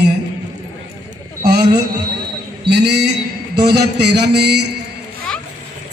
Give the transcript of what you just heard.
है और मैंने 2013 में।